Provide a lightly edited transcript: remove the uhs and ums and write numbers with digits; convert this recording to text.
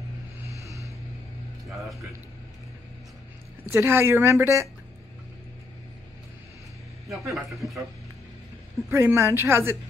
Yeah, that's good. Is it how you remembered it? Yeah, pretty much, I think so. Pretty much. How's it?